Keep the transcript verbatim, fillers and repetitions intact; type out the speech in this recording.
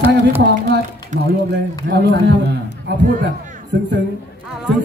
ซันกับพี่ฟองก็ เหมารวมเลย เหมารวมนะครับ เอาพูดแบบซึ้งๆ